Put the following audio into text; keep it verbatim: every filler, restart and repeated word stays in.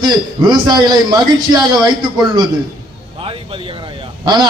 விவசாயிகளை மகிழ்ச்சியாக வைத்துக் கொள்வது. ஆனா.